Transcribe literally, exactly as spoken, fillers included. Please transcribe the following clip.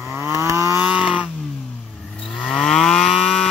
(no speech)